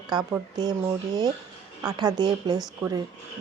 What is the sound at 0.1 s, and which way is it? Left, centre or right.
Speech, centre.